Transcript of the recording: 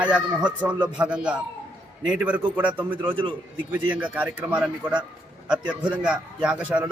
యాగ మహోత్సవంలో భాగంగా నేటి వరకు కూడా 9 రోజులు దిగ్విజయంగా కార్యక్రమాలన్నీ కూడా అత్యద్భుతంగా యాగశాలలో.